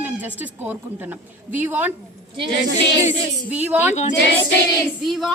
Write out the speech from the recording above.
మేము justice కోరుకుంటున్నాం. We want justice. We want justice. We want.